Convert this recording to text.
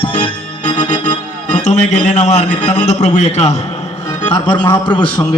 প্রথমে গেলেন আমার নিত্যানন্দ প্রভু একা, তারপর মহাপ্রভুর সঙ্গে।